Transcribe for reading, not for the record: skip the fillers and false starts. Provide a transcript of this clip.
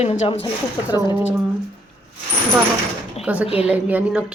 जाम झालं, खूप कचरा झाला त्याच्यात. बाबा कसं केलं आहे मी आणि नक्की.